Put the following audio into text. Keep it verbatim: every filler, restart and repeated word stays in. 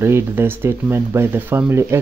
Read the statement by the family.